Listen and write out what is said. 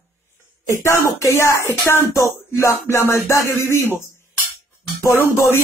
Estamos que ya es tanto la maldad que vivimos por un gobierno.